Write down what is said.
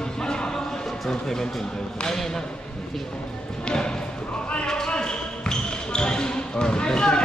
10-17, 10. Ay, na. Sige. Oh, 10.